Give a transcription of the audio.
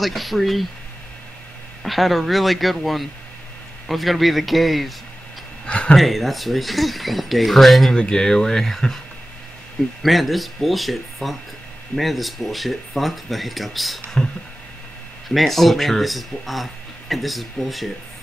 Like free. I had a really good one. I was gonna be the gays. Hey, that's racist. Gay. Praying the gay away. Man, this bullshit. Fuck. Man, this bullshit. Fuck the hiccups. Man, oh man, So true. This is man, this is bullshit.